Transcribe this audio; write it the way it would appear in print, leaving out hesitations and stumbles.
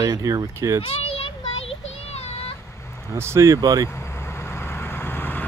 In here with kids. Hey, I'm right here. I see you, buddy.